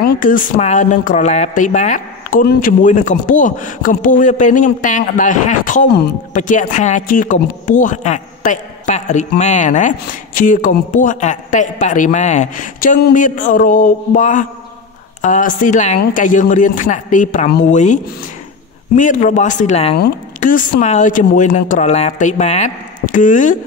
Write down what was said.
គឺស្មើនឹងក្រឡាផ្ទៃបាតគុណជាមួយនឹងកម្ពស់។ កម្ពស់វាពេលនេះខ្ញុំតាំងដោយហាស់ធំ បញ្ជាក់ថាជាកម្ពស់អតិបរិមាណា ជាកម្ពស់អតិបរិមា។ អញ្ចឹងមាត្ររបស់ស៊ីឡាំង កាលយើងរៀនថ្នាក់ទី6 មាត្ររបស់ស៊ីឡាំងគឺស្មើជាមួយនឹងក្រឡាផ្ទៃបាតគឺ